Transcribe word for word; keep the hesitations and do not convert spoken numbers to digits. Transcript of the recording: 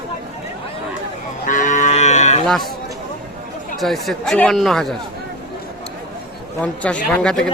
Last চাইছে চুয়ান্ন হাজার, পঞ্চাশ ভাঙ্গা থেকে।